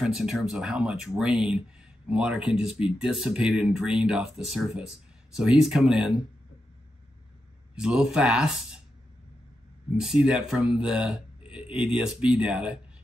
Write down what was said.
In terms of how much rain and water can just be dissipated and drained off the surface. So he's coming in. He's a little fast. You can see that from the ADSB data.